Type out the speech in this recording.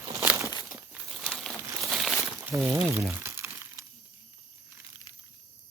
โอ้ย พี่น้อง